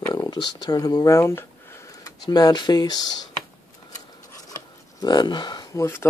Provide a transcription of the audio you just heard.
Then we'll just turn him around. His mad face. Then lift